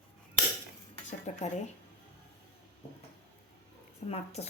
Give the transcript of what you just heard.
अशा प्रकारे मागचं.